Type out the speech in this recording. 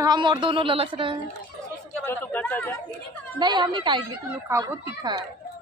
हम और दोनों ललच रहे हैं। नहीं, हम नहीं खाएंगे, तुम लोग खाओ, बहुत तीखा है।